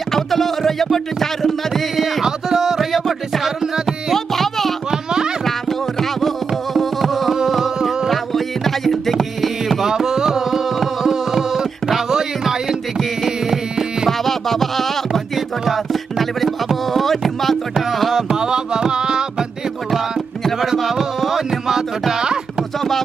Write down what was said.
అవతలో రొయ్య పట్టు చారున్నది, అవతలో రొయ్య పట్టు చారున్నది. ఓ బాబా రావో రావో రావోయి నా ఇంటికి, బాబో రావోయి మా ఇంటికి. బాబా బాబా బంతి తోట నలబడి బాబో నిమ్మ తోట, బాబా బాబా బంతి తోట నిలబడి బాబో నిమ్మ తోట. కూసో.